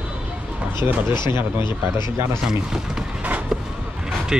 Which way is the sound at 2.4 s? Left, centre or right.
Centre.